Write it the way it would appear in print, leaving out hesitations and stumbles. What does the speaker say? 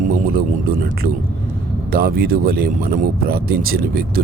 కుటుంబములో ఉండునట్లు దావీదు వలె మనము ప్రార్థించిన వ్యక్తులు.